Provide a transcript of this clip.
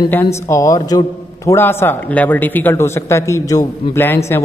Sentence और जो थोड़ा सा लेवल डिफिकल्ट हो सकता है कि जो ब्लैंक्स हैं।